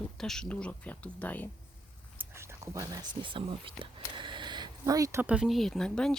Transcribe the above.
Też dużo kwiatów daje. Ta Kubana jest niesamowita. No i to pewnie jednak będzie.